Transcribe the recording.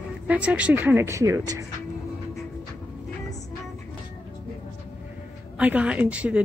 That's actually kind of cute. I got into the